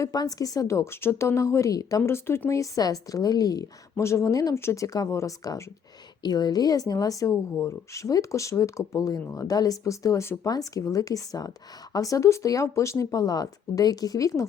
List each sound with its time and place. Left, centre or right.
0.0 s a woman's voice: left
2.0 s a woman's voice: left
3.9 s a woman's voice: left
6.2 s a woman's voice: left
13.1 s a woman's voice: left